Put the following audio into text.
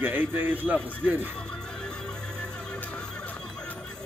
Got 8 days left. Let's get it.